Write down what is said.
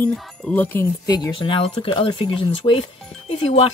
Looking figure. So now let's look at other figures in this wave. If you watch